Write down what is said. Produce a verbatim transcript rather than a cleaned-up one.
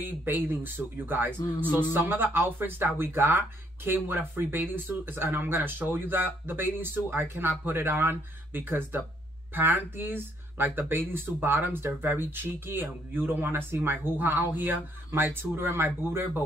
Bathing suit, you guys. Mm-hmm. So some of the outfits that we got came with a free bathing suit, and I'm gonna show you the, the bathing suit. I cannot put it on because the panties, like the bathing suit bottoms, they're very cheeky, and you don't want to see my hoo-ha out here, my tutor and my booter. But